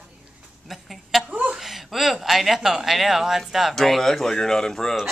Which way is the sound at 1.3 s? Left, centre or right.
Right.